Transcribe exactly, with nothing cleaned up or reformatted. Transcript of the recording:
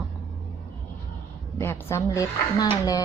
แบบสำเร็จมาแล้